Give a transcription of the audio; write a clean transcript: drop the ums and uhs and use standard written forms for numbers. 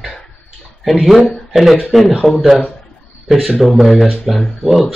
And here I'll explain how the fixed dome biogas plant works.